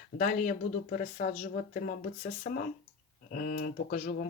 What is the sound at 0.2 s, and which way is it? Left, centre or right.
Speech, left.